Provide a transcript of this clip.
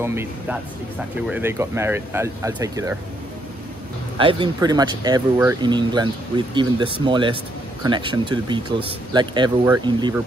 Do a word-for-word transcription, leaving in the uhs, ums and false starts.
Told me that's exactly where they got married. I'll, I'll take you there. I've been pretty much everywhere in England with even the smallest connection to the Beatles, like everywhere in Liverpool.